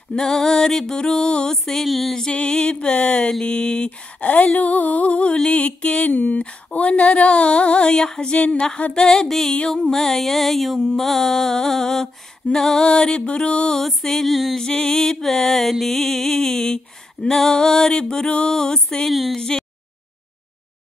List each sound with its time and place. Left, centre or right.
0.1 s a sound: centre
1.6 s music: centre
2.3 s mantra: left
4.2 s speech: left
5.4 s mantra: left
6.0 s speech: left
6.8 s mantra: left
8.9 s a sound: centre
12.8 s mantra: left
13.7 s music: centre
14.6 s a sound: centre
19.0 s music: centre
19.3 s a sound: centre